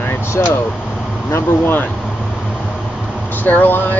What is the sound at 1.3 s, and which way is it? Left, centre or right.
Speech, left.